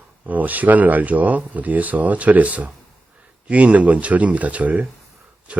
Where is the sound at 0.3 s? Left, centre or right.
Right.